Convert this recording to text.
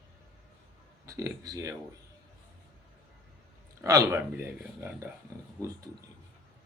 ઠીક છે હોય, હાલવા મળ્યા કે ગાંડા, પૂછતું નહીં.